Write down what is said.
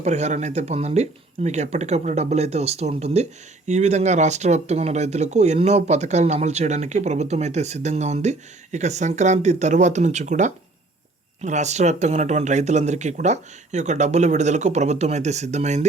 పరిహారాన్ని అయితే పొందండి. మీకు ఎప్పటికప్పుడు డబ్బులు అయితే వస్తూ ఉంటుంది. ఈ విధంగా రాష్ట్ర వ్యాప్తంగా ఉన్న రైతులకు ఎన్నో పథకాలను అమలు చేయడానికి ప్రభుత్వం అయితే సిద్ధంగా ఉంది. ఇక సంక్రాంతి తరువాత నుంచి కూడా రాష్ట్ర వ్యాప్తంగా ఉన్నటువంటి రైతులందరికీ కూడా ఈ యొక్క డబ్బుల విడుదలకు ప్రభుత్వం అయితే సిద్ధమైంది.